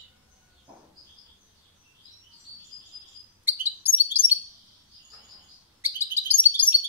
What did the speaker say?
(no speech)